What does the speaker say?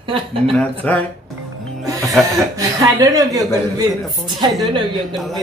Natsai. I don't know if you're convinced. I don't know if you're convinced.